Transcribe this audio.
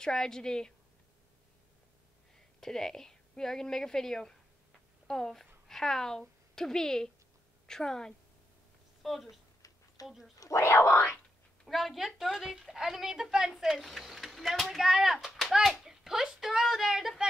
Tragedy. Today, we are going to make a video of how to be Tron. Soldiers. Soldiers. What do you want? We gotta get through these enemy defenses. And then we gotta, like, push through their defenses.